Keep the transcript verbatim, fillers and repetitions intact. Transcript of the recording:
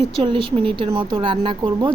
চল্লিশ মিনিটের মতো রান্না করব।